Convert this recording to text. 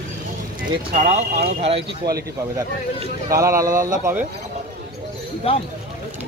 এছাড়াও আরও variety quality পাবে, দেখো কালার আলাদা আলাদা পাবে। দাম?